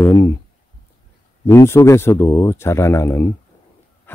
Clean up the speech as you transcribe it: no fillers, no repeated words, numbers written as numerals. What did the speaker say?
눈 속에서도 자라나는.